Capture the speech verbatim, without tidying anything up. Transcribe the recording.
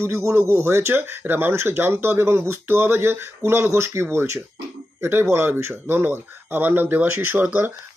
চুরিগুলো গো- হয়েছে, এটা মানুষকে জানতে হবে এবং বুঝতে হবে যে কুণাল ঘোষ কী বলছে। এটাই বলার বিষয়। ধন্যবাদ। আমার নাম দেবাশিস সরকার।